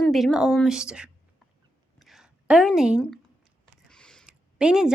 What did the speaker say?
Birimi olmuştur. Örneğin beni.